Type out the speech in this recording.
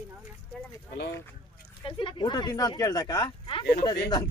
ಊಟದಿಂದ ಅಂತ ಕೇಳ್ದಕ್ಕ? ಊಟದಿಂದ.